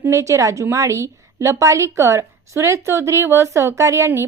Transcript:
संघटनेचे राजू माळी, लपालीकर, सुरेश चौधरी व सहकारी यांनी.